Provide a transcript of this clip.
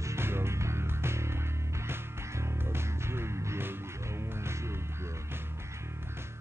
Challenger. I just heard about it. I won't tell about now.